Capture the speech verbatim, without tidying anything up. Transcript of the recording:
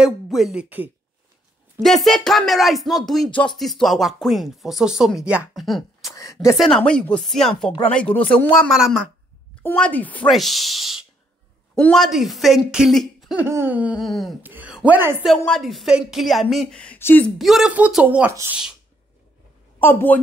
Eweleke. They say camera is not doing justice to our queen for social media. They say now when you go see am for ground, you go know say nwa marama, nwa di fresh, nwa di fenkili. When I say nwa di fenkili, I mean she's beautiful to watch. Obo.